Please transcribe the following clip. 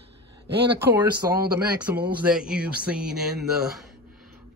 And of course, all the Maximals that you've seen in the